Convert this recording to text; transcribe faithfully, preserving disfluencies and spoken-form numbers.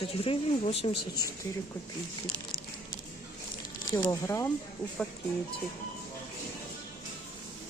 Гривень вісімдесят чотири копійки. Кілограм у пакеті.